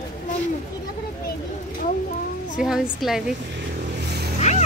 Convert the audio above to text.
See how he's climbing.